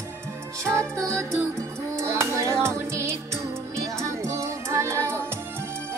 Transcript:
শত দুঃখ আমার মনে তুমি থাকো ভালা।